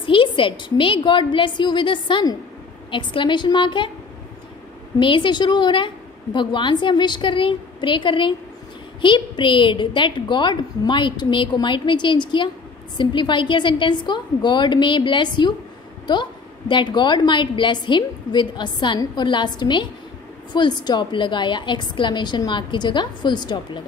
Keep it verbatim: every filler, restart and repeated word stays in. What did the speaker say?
He said, "May God bless you with a son." Exclamation mark है, मे से शुरू हो रहा है, भगवान से हम विश कर रहे हैं, प्रे कर रहे हैं। He prayed that God might, may को माइट में चेंज किया, सिंप्लीफाई किया सेंटेंस को, गॉड मे ब्लेस you, तो that God might bless him with a son, और लास्ट में फुल स्टॉप लगाया, एक्सक्लेमेशन मार्क की जगह फुल स्टॉप लगाया।